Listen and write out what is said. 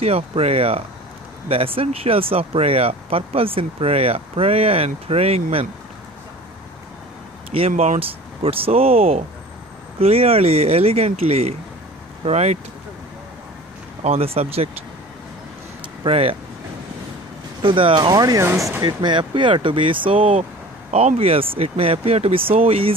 Of prayer, the essentials of prayer, purpose in prayer, prayer and praying men. E.M. Bounds put so clearly, elegantly, right on the subject prayer. To the audience, it may appear to be so obvious, it may appear to be so easy.